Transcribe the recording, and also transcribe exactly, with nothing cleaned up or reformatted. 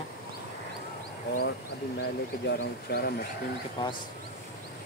और अभी मैं लेके जा रहा हूँ चारा मशीन के पास।